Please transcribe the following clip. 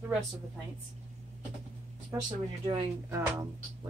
the rest of the paints, especially when you're doing